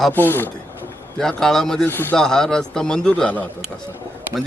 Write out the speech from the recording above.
महापौर होते त्या काळामध्ये सुद्धा हा रस्ता मंजूर झाला होता तसा म्हणजे.